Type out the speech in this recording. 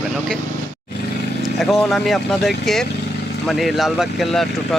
ওকে, এখন আমি আপনাদেরকে মানে লালবাগ কেল্লার টোটাল।